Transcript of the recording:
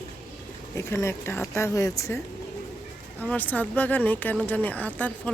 এখানে একটা আতা হয়েছে। আমার ছাদ বাগানে কেন জানি আতার ফল।